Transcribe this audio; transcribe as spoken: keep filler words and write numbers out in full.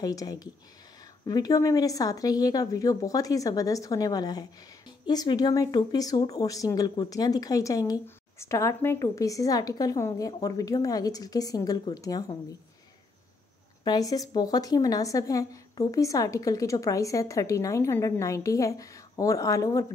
जाएगी। वीडियो में मेरे साथ रहिएगा, वीडियो बहुत ही ज़बरदस्त होने वाला है। इस वीडियो में to piece suit और सिंगल कुर्तियाँ दिखाई जाएंगी। स्टार्ट में to pieces article होंगे और वीडियो में आगे चल के सिंगल कुर्तियाँ होंगी। प्राइसेस बहुत ही मुनासिब हैं। To piece article की जो प्राइस है thirty nine hundred ninety है और ऑल ओवर।